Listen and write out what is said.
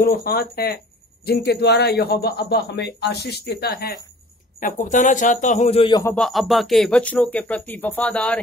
दोनों हाथ है जिनके द्वारा यहोवा अब्बा हमें आशीष देता है। मैं आपको बताना चाहता हूं, जो यहोवा अब्बा के वचनों के प्रति वफादार।